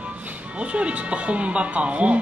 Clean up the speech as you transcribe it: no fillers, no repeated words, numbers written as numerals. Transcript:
もうちょいちょっと本場感を。